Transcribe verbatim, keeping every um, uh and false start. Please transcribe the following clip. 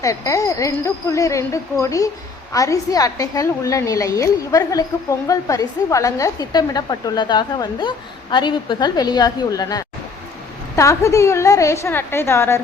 கிட்டத்தட்ட ரெண்டு புள்ளி ரெண்டு கோடி அரிசி அட்டைகள் உள்ள நிலையில் இவர்களுக்கு பொங்கல் பரிசு வழங்க திட்டமிடப்பட்டுள்ளதாக வந்து அறிவிப்புகள் வெளியாகியுள்ளன. தகுதியுள்ள ரேஷன் அட்டைதாரர்கள்.